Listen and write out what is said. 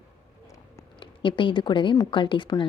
இப்போ இது கூடவே 3/4 டீஸ்பூன்.